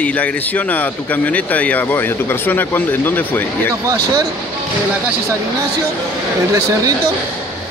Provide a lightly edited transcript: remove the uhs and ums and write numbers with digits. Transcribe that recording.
¿Y la agresión a tu camioneta y a tu persona, en dónde fue? Esto fue ayer, en la calle San Ignacio, entre Cerrito.